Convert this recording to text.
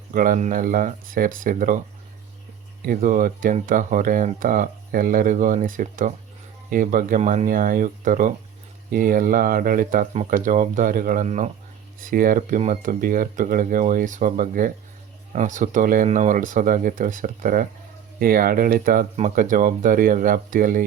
ಗಳನ್ನೆಲ್ಲ ಸೇರಿಸಿದ್ರು. ಇದು ಅತ್ಯಂತ ಹೊರೆ ಅಂತ ಎಲ್ಲರಿಗೂ ಅನಿಸಿತ್ತು. ಈ ಬಗ್ಗೆ ಮಾನ್ಯ ಆಯುಕ್ತರು ಈ ಎಲ್ಲ ಆಡಳಿತಾತ್ಮಕ ಜವಾಬ್ದಾರಿಗಳನ್ನು CRP ಮತ್ತು BRPಗಳಿಗೆ ವಹಿಸುವ ಬಗ್ಗೆ ಸುತ್ತೋಲೆಯನ್ನು ಹೊರಡಿಸೋದಾಗಿ ತಿಳಿಸಿರ್ತಾರೆ. ಈ ಆಡಳಿತಾತ್ಮಕ ಜವಾಬ್ದಾರಿಯ ವ್ಯಾಪ್ತಿಯಲ್ಲಿ.